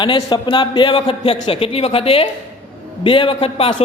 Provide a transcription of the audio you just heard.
અને સપના બે વખત ફેંકશે. કેટલી વખતે? બે વખત પાછો.